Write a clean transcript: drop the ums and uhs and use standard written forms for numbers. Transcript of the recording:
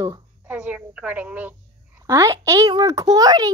Because you're recording me. I ain't recording.